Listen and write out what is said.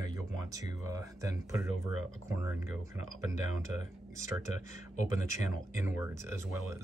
You'll want to then put it over a corner and go kind of up and down to start to open the channel inwards as well.